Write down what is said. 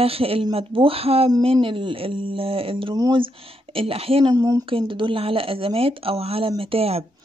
المذبوحة من الرموز اللي أحيانا ممكن تدل على أزمات أو على متاعب.